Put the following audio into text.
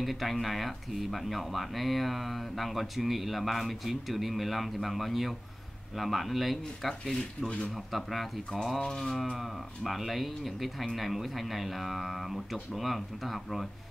Cái tranh này á, thì bạn nhỏ bạn ấy đang còn suy nghĩ là 39 trừ đi 15 thì bằng bao nhiêu. Là bạn lấy các cái đồ dùng học tập ra thì có bạn lấy những cái thanh này, mỗi thanh này là một trục đúng không, chúng ta học rồi.